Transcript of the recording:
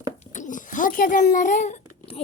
Hak edenlere.